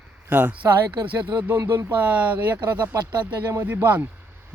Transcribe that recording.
6 acre क्षेत्र, 2-2 एकराचा पट्टा, त्याच्यामध्ये बांध.